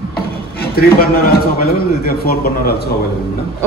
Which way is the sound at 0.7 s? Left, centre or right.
Left.